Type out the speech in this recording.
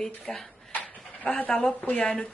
Pitkä. Vähän tää loppu jäi nyt.